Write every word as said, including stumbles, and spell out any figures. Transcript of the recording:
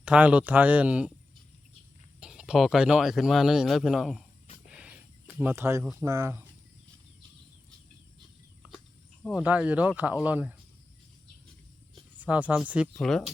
ทางรถไถอั่น พอไก่น้อยขึ้นมานั่นนี่แหล้วพี่น้อง มาไถนา โอ้ได้อยู่ดอกขาวเราเนี่ย สาวสามสิบพู้นแหล้ว